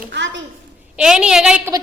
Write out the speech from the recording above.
آ تے۔ ایہہ نہیں ہیگا اک۔